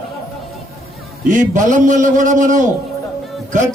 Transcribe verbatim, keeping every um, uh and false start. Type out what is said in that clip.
ఈ బలం వల్ల కూడా మనం.